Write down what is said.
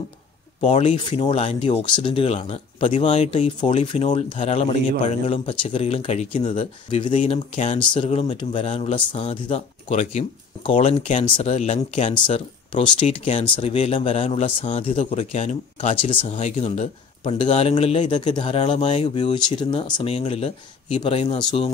Polyphenol anti ഓക്സിഡൻറ്റുകളാണ്. പതിവായിട്ട് ഈ polyphenol ധാരാളം അടങ്ങിയ പഴങ്ങളും പച്ചക്കറികളും കഴിക്കുന്നത് വിവിധയിനം ക്യാൻസറുകളും മറ്റും വരാനുള്ള സാധ്യത കുറയ്ക്കും. Colon cancer, lung cancer, prostate cancer ഇവയെല്ലാം വരാനുള്ള സാധ്യത കുറയ്ക്കാനും കാച്ചിൽ സഹായിക്കുന്നുണ്ട്. പണ്ട് കാലങ്ങളിൽ ഇതൊക്കെ ധാരാളമായി ഉപയോഗിച്ചിരുന്ന സമയങ്ങളിൽ ഈ പറയുന്ന അസുഖം.